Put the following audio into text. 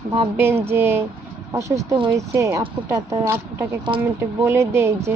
ভাববেন যে অসুস্থ হয়েছে আপুটা, তো আপুটাকে কমেন্টে বলে দেই যে।